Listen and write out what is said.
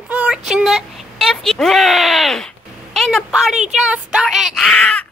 Fortunate if you... And the party just started. Ah!